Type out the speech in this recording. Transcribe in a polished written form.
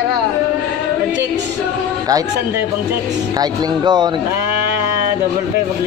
Pang chicks. Kahit Sunday pang chicks. Kahit linggo. Ah, double pay pag.